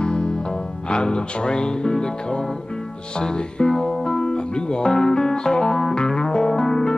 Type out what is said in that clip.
And the train they call the city of New Orleans.